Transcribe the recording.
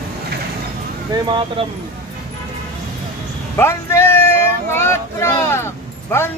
Vande Mataram. Vande Mataram.